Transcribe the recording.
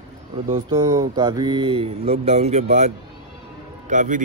और दोस्तों काफ़ी लॉकडाउन के बाद काफ़ी।